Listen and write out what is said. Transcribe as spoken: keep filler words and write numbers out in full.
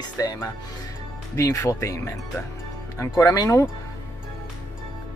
Sistema di infotainment. Ancora menu.